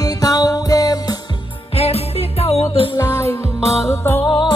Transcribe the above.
Thâu đêm em biết đâu tương lai mở tối.